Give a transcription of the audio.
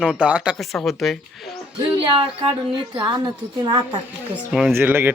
नव्हता, आता कसा होतोय? ठेवल्यावर काढून इथं आणत होती ना, आता कसं? म्हणजे लगेच.